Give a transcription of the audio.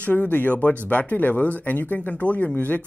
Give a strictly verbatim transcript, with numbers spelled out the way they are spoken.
Show you the earbuds battery levels, and you can control your music.